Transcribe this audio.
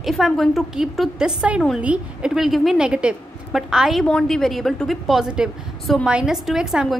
If I'm going to keep to this side only, it will give me negative, but I want the variable to be positive. So minus 2x I'm going